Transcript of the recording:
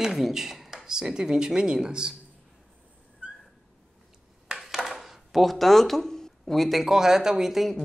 120. 120 meninas. Portanto, o item correto é o item